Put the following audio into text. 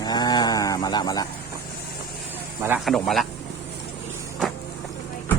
มาละ มาละ มาละ ขนมมาละ.